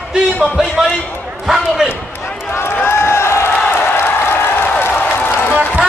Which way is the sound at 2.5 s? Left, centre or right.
Left.